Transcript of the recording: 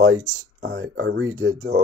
Lights, I redid those.